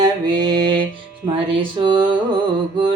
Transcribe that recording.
ಸ್ಮರಿಸು.